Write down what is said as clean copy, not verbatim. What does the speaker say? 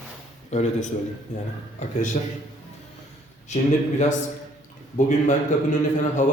Öyle de söyleyeyim yani arkadaşlar. Şimdi biraz bugün ben kapının önüne falan hava